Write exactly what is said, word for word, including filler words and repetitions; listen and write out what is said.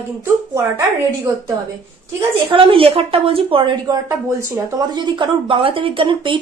কিন্তু পড়াটা রেডি করতে হবে, ঠিক আছে? এখানে আমি লেখারটা বলছি, পড়া রেডি করারটা বলছি না। তোমাদের যদি কারোর বাংলাতে বিজ্ঞানের পেইড।